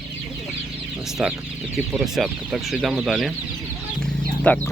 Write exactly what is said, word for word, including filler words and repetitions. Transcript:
Ось так, такі поросятка. Так що йдемо далі. Так.